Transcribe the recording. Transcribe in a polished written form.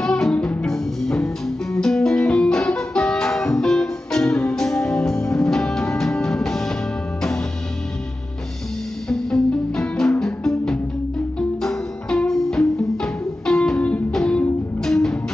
(no speech)